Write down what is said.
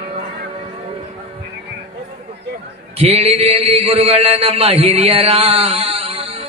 ಕೇಳಿದ್ರೇನ್ರಿ ಗುರುಗಳ ನಮ್ಮ ಹಿರಿಯರ?